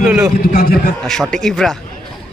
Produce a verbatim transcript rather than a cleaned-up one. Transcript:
লুলু। কিন্তু কাজের কাজ। আর শটে ইব্রা।